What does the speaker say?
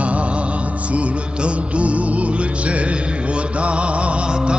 Brațul tău dulce odată.